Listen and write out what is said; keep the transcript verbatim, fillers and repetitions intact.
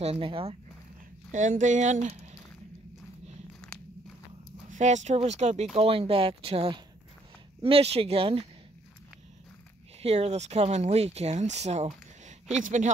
In there. And then Fast River's gonna be going back to Michigan here this coming weekend. So he's been helping.